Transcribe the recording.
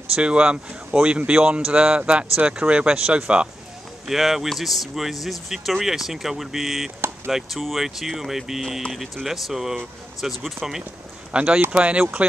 To or even beyond that career best so far? Yeah, with this victory, I think I will be like 280 or maybe a little less, so that's good for me. And are you playing Ilkley